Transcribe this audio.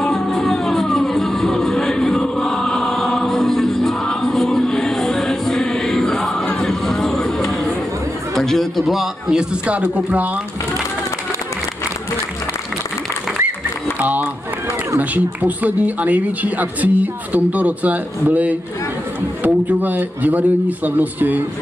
Takže to byla městecká dokopná. A naší poslední a největší akcí v tomto roce byly pouťové divadelní slavnosti.